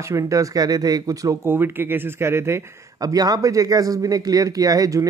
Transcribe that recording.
Winters कह रहे थे, कुछ लोग कोविड के केसेस कह रहे थे। अब यहाँ पे JKSSB ने क्लियर किया है जूनियर।